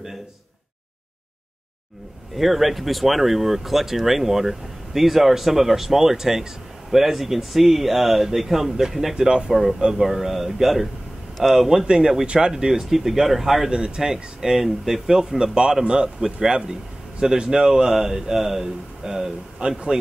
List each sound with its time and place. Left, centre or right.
2.3 s speech: centre
9.1 s speech: centre
9.5 s speech: centre
11.8 s speech: centre
12.9 s speech: centre
13.7 s speech: centre